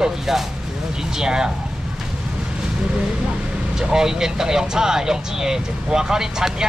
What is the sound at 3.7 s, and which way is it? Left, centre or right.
Speech, centre.